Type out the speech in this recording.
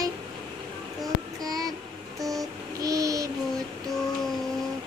Kuka tuki butu.